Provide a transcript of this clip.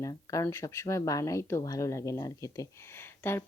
না, কারণ সবসময় বানাই তো ভালো লাগে না আর খেতে। তারপর।